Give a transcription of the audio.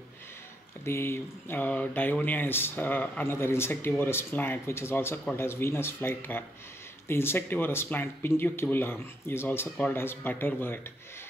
The Dionaea is another insectivorous plant which is also called as Venus flytrap. The insectivorous plant Pinguicula is also called as butterwort.